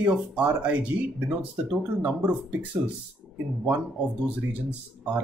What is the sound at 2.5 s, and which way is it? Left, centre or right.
Speech, right.